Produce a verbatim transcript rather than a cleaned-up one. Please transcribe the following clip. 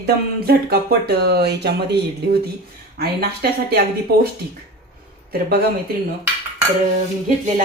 एकदम झटकापट अं, याच्यामध्ये इडली होती आणि नाश्त्यासाठी अगदी पौष्टिक. तर बघा मैत्रिणींनो, तर मी घेतलेला.